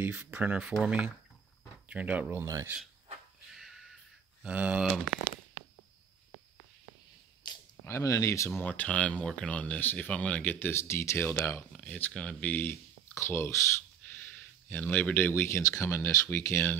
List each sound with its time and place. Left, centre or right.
0.0 s speech: centre
3.5 s crow: centre
4.4 s speech: centre
7.8 s speech: left
8.5 s speech: left
11.7 s speech: centre
13.1 s speech: left
14.1 s a sound: left
15.8 s speech: left